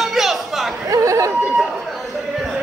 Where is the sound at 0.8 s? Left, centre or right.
Right.